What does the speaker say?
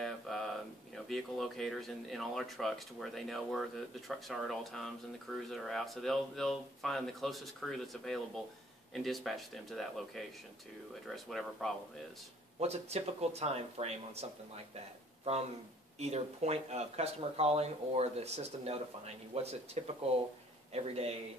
Have vehicle locators in all our trucks to where they know where the trucks are at all times and the crews that are out. So they'll find the closest crew that's available and dispatch them to that location to address whatever problem is. What's a typical time frame on something like that, from either point of customer calling or the system notifying you? What's a typical everyday